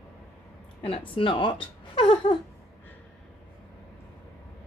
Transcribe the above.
And it's not.